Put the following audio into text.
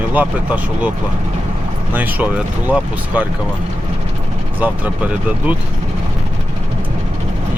Лапи та, що лопла. Знайшов я ту лапу з Харкова. Завтра передадуть.